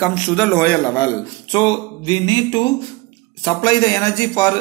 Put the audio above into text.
Comes to the lower level. So we need to supply the energy for